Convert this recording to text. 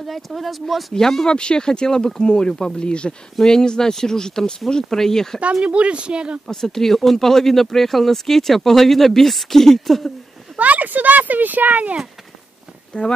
Вы нас босс. Я бы вообще хотела бы к морю поближе. Но я не знаю, Сережа там сможет проехать. Там не будет снега. Посмотри, он половина проехал на скейте, а половина без скейта. Валик, сюда совещание! Давай.